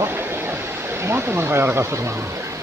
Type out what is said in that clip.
またなんかやらかしてるな。